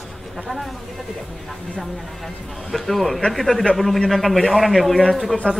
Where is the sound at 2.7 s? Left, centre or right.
Centre.